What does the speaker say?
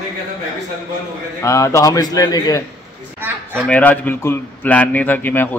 हाँ, तो हम इसलिए नहीं गए। तो मेरा आज बिल्कुल प्लान नहीं था कि मैं।